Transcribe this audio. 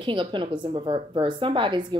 King of Pentacles in reverse. Somebody's getting